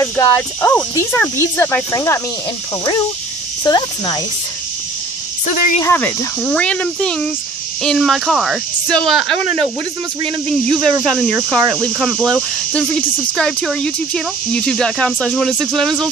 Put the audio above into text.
I've got, oh, these are beads that my friend got me in Peru, so that's nice. So there you have it, random things in my car. So I want to know, what is the most random thing you've ever found in your car? Leave a comment below. Don't forget to subscribe to our YouTube channel, youtube.com/1061evansville.